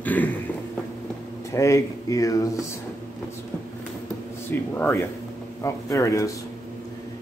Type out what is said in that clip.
Tag is, let's see, where are you? Oh, there it is.